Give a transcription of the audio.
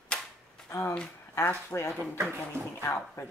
Actually, I didn't take anything out for